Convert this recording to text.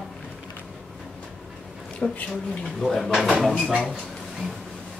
No abnormal lung sounds.